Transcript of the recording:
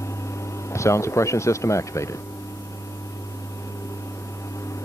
Sound suppression system activated.